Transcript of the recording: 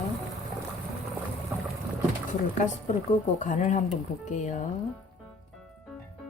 가스불을 끄고 간을 한번 볼게요.